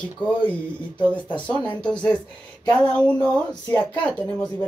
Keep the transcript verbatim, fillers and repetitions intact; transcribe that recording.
México y, y toda esta zona. Entonces, cada uno, si acá tenemos diversidad,